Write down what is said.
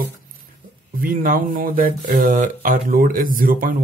We now know that our load is 0.1